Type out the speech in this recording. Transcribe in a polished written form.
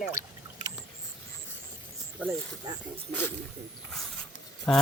ก็เลยคิดว่า